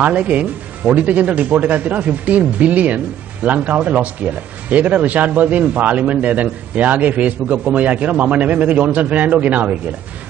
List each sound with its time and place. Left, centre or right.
0.0 s speech: right